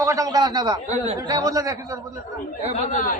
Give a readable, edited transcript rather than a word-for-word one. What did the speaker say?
টাকা বদলে দে, বদলে।